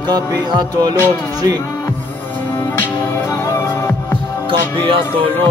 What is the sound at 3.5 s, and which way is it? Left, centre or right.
Music, left.